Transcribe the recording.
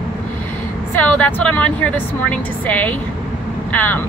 So that's what I'm on here this morning to say.